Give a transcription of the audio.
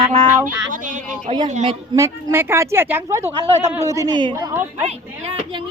ากลาว โอ้ยแม่คาเจียจังสวยทุกอันเลยตำปลือที่นี่ ไม่อย่าง